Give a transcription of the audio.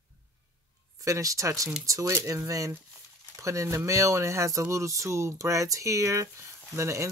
Finish touching to it and then put in the mail, and it has the little two brads here. Then the